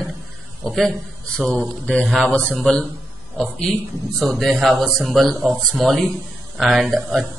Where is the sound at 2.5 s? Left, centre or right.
Centre.